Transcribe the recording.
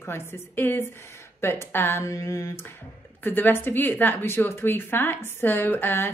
Crisis is. But for the rest of you, that was your three facts. So